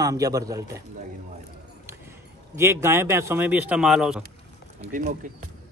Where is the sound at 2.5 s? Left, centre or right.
Centre.